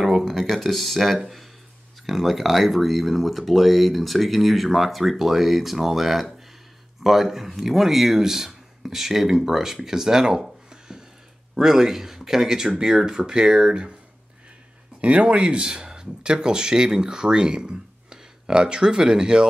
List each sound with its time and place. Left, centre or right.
0.3 s speech: centre
10.7 s a sound: centre
11.5 s speech: centre
15.0 s speech: right